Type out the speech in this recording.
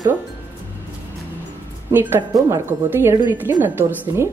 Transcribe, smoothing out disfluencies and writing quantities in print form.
ನೀವು ಕಟ್ಟು ಮಾಡ್ಕೋಬೋದು. ಎರಡು ರೀತಿಲಿ ನಾನು ತೋರಿಸ್ತೀನಿ.